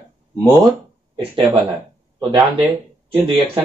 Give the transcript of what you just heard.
More stable है। तो ध्यान दे, जिन रिएक्शन।